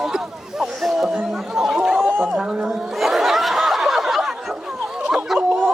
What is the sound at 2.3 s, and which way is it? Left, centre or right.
Speech, centre.